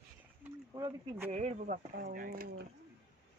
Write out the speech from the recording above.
Puro bipile bo bappa o.